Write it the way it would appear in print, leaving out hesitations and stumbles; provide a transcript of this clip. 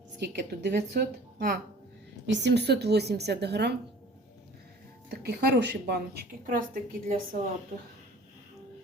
Скільки тут? 900? А, 880 грам. Такі хороші баночки, якраз такі для салату.